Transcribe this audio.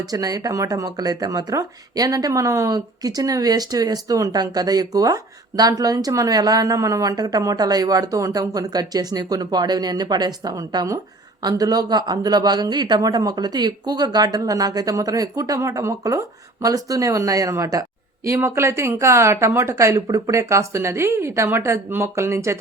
వచ్చినాయి టమాటా మొక్కలు అయితే మాత్రం. ఏంటంటే మనం కిచెన్ వేస్ట్ వేస్తూ ఉంటాం కదా ఎక్కువ, దాంట్లో నుంచి మనం ఎలా అయినా మనం వంటకు టమోటాలు అవి వాడుతూ ఉంటాం. కొన్ని కట్ చేసినవి, కొన్ని పాడేవి అన్నీ పడేస్తూ ఉంటాము. అందులో భాగంగా ఈ టమాటా మొక్కలు అయితే ఎక్కువగా గార్డెన్లో నాకైతే మాత్రం ఎక్కువ టమాటా మొక్కలు మలుస్తూనే ఉన్నాయి అన్నమాట. ఈ మొక్కలు అయితే ఇంకా టమాటా కాయలు ఇప్పుడిప్పుడే కాస్తున్నది. ఈ టమాటా మొక్కల నుంచి అయితే.